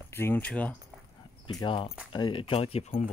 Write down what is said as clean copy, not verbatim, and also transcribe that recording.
自行车比较朝气蓬勃。